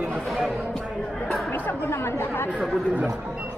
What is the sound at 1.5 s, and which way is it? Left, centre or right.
Speech, left.